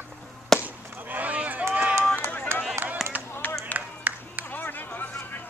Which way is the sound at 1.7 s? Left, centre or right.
Right.